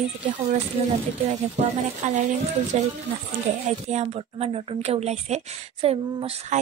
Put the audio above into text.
যেতিয়া সৰু আছিলোঁ ন, তেতিয়া এনেকুৱা মানে কালাৰিং ফুলজাৰিটো নাছিলে। এতিয়া বৰ্তমান নতুনকৈ ওলাইছে। চ' মই চাই।